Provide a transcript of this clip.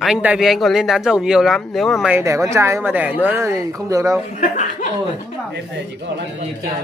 Anh tại vì anh còn lên đán dầu nhiều lắm, nếu mà mày đẻ con trai mà đẻ nữa thì không được đâu. Em này chỉ có.